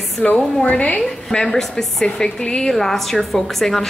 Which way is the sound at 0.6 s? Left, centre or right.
Left.